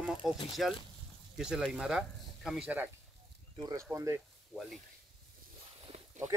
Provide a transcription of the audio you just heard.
Oficial, que es el aymara, kamisaraki. Tú responde, waliki. ¿Ok?